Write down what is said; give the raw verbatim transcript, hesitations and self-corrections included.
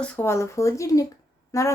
Сховали в холодильник. На